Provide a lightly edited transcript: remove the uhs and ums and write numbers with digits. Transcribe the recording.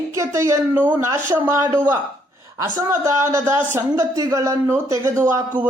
ಐಕ್ಯತೆಯನ್ನು ನಾಶ ಮಾಡುವ ಅಸಮಾಧಾನದ ಸಂಗತಿಗಳನ್ನು ತೆಗೆದುಹಾಕುವುದು.